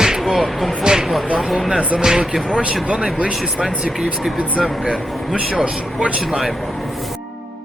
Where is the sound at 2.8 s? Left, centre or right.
Centre.